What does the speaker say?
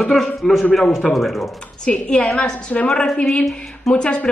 Nosotros nos hubiera gustado verlo. Sí, y además solemos recibir muchas